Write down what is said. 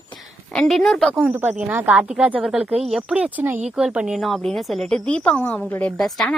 and இன்னொரு பக்கம் வந்து பார்த்தீங்கன்னா கார்த்திக்ராஜ் அவர்களுக்கு எப்படியாச்சும் நான் ஈக்குவல் பண்ணிடணும் அப்படின்னு சொல்லிட்டு தீபாவும் அவங்களுடைய பெஸ்ட்டான